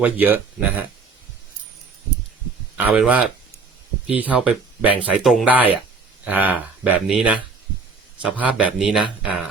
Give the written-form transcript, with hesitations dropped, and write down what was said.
ว่าเยอะนะฮะ เอาเป็นว่า พี่เข้าไปแบ่งสายตรงได้อ่ะ แบบนี้นะ สภาพแบบนี้นะ